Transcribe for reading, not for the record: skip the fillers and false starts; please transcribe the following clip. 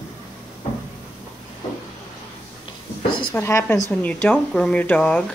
This is what happens when you don't groom your dog.